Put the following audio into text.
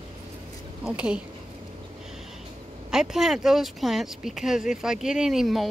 Okay. I plant those plants because if I get any